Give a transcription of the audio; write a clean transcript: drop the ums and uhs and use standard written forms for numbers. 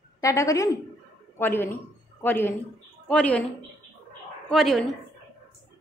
ଟାଟା କରିବନି, କରିବନି, କରିବନି, କରିବନି, କରିବନି।